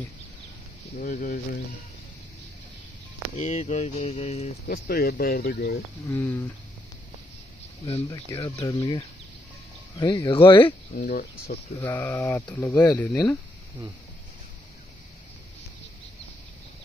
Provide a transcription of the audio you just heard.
गयो गयो गयो, ए गयो गयो गयो, कस्तो हेर्दा हेर्दै गयो। अन्त क्या दामी क्या है, गयो है। गयो, सक्यो। रातो ल गइहाल्यो नि होइन।